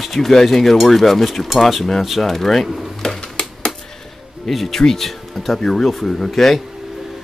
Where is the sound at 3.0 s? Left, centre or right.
Centre.